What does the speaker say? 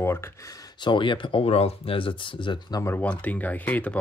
Work. So yep, overall, that's the number one thing I hate about.